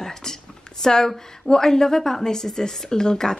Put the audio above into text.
So what I love about this is this little gather.